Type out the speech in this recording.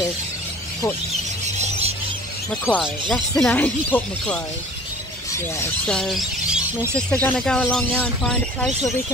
Port Macquarie. That's the name, Port Macquarie. Yeah, so my sister going to go along now and find a place where we can.